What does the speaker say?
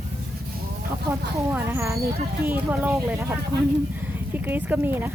ข้าวโพดคั่วนะคะ มีทุกที่ทั่วโลกเลยนะคะทุกคน ที่กรีซก็มีนะคะ